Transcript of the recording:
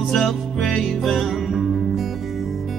Of ravens.